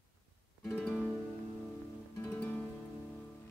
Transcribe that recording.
(no speech)